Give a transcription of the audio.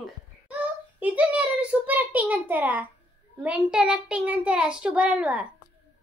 ಇದನ್ನ ಯಾರು super acting ಅಂತಾರ? ಮೆಂಟಲ್ ಆಕ್ಟಿಂಗ್ ಅಂತಾರ. ಅಷ್ಟು ಬರಲ್ವಾ?